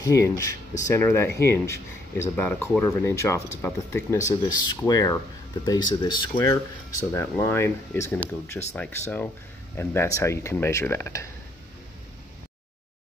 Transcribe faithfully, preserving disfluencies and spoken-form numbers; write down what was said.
Hinge, the center of that hinge is about a quarter of an inch off. It's about the thickness of this square, the base of this square. So that line is gonna go just like so, and that's how you can measure that.